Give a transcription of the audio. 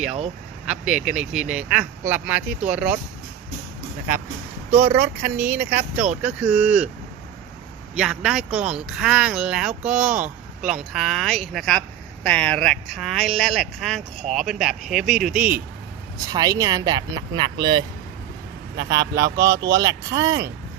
ดี๋ยวอัปเดตกันอีกทีหนึ่งอ่ะกลับมาที่ตัวรถ นะครับ ตัวรถคันนี้นะครับ โจทย์ก็คือ อยากได้กล่องข้างแล้วก็กล่องท้ายนะครับ แต่ rack ท้ายและ rack ข้างขอเป็นแบบ heavy duty ใช้งานแบบหนัก ๆ เลย นะครับ แล้วก็ตัว rack ข้าง